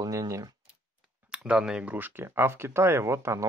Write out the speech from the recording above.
Исполнении данной игрушки. А в Китае вот оно.